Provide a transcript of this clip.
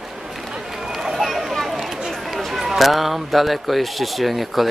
Tam daleko jeszcze ciągnie kolej.